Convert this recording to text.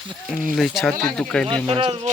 लई छातीत दुखायले माझं.